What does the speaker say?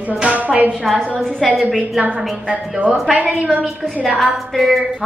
So, top 5 siya. So, magse-celebrate lang kaming tatlo. Finally, ma-meet ko sila after